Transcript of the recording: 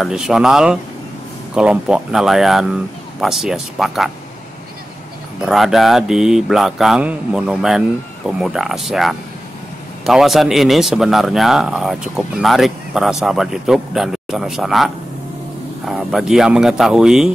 Tradisional kelompok nelayan Pasia Sepakat, berada di belakang Monumen Pemuda ASEAN. Kawasan ini sebenarnya cukup menarik para sahabat YouTube dan sana-sana. Bagi yang mengetahui.